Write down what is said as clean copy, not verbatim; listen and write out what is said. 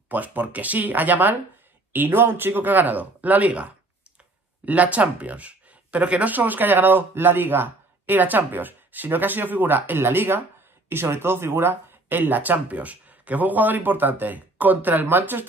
Pues porque sí, a Yamal, y no a un chico que ha ganado la Liga, la Champions, pero que no solo es que haya ganado la Liga y la Champions, sino que ha sido figura en la Liga y sobre todo figura en la Champions, que fue un jugador importante contra el Manchester.